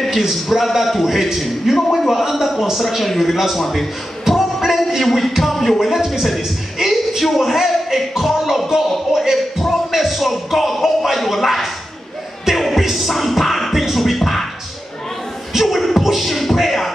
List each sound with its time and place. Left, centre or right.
0.1 s a man's voice: centre
1.9 s a sound: centre
2.8 s a man's voice: centre
4.3 s a sound: centre
5.4 s a man's voice: centre
6.8 s music: centre
7.5 s a sound: centre
8.2 s music: centre
9.1 s a man's voice: centre
9.8 s music: centre
11.1 s a man's voice: centre
12.5 s music: centre
15.5 s a sound: centre
16.0 s beatboxing: centre